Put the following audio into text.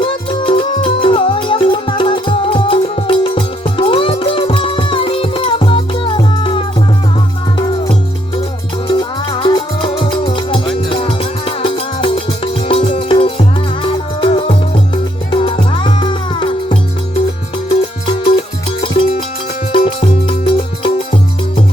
(no speech)